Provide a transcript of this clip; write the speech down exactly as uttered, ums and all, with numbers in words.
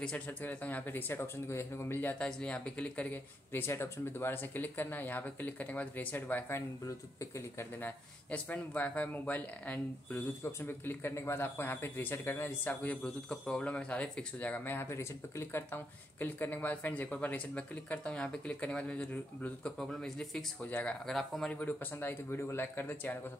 Reset search कर लेता हूँ। यहाँ पे रीसेट ऑप्शन को देखने को मिल जाता है, इसलिए यहाँ पे क्लिक करके रीसेट ऑप्शन पे दोबारा से क्लिक करना है। यहाँ पे क्लिक करने के बाद reset wifi and Bluetooth पे क्लिक कर देना है। Yes friend, wifi mobile and Bluetooth के ऑप्शन पे क्लिक करने के बाद आपको यहाँ पे रीसेट करना है, जिससे आपको जो ब्लूटूथ का प्रॉब्लम है सारे फिक्स हो जाएगा। मैं यहाँ पे रीसेट पे क्लिक करता हूँ। क्लिक करने के बाद फ्रेंड्स एक और बार रीसेट पर क्लिक करता हूँ। यहाँ पे क्लिक करने के बाद मेरा जो ब्लूटूथ का प्रॉब्लम है इसलिए फिक्स हो जाएगा। अगर आपको हमारी वीडियो पसंद आई तो वीडियो को लाइक कर दे, चैनल को।